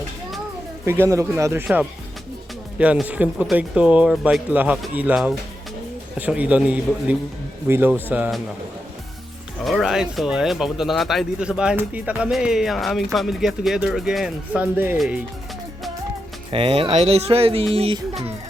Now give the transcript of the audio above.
We're gonna look in other shop. Yan, screen protector, bike lock, ilaw. Tapos yung ilaw ni Willow sa ano. Alright, so ayun, papunta na nga tayo dito sa bahay ni Tita kami. Ang aming family get together again, Sunday. And Ayla is ready.